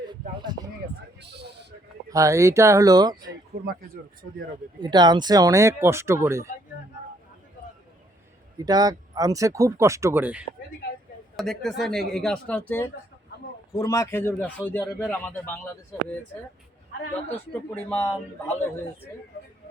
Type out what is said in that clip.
হ্যাঁ, এটা হলো খুরমা খেজুর সৌদি আরবে। এটা আনছে অনেক কষ্ট করে, এটা আনছে খুব কষ্ট করে। দেখতেছেন এই গাছটা হচ্ছে খুরমা খেজুর গাছ, সৌদি আরবের, আমাদের বাংলাদেশে হয়েছে, যথেষ্ট পরিমাণ ভালো হয়েছে।